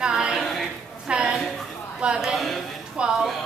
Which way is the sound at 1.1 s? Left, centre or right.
Centre.